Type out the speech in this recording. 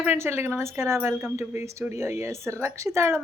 Friends, ಎಲ್ರಿಗೂ ನಮಸ್ಕಾರ. Welcome to B Studio. S, ರಕ್ಷಿತಾಳ.